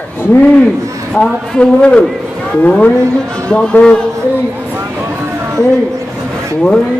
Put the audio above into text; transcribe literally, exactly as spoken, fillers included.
Team Absolute, ring number eight. Eight. Ring.